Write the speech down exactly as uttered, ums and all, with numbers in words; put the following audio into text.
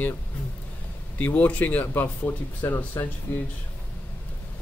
It. Dewatering at above forty percent on centrifuge.